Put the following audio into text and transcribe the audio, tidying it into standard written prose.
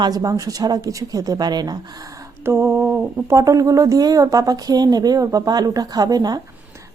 মাছ মাংস ছাড়া কিছু খেতে পারে না। তো পটলগুলো দিয়েই ওর পাপা খেয়ে নেবে, ওর পাপা আলুটা খাবে না।